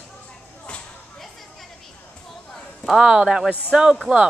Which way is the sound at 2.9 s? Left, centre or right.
Centre.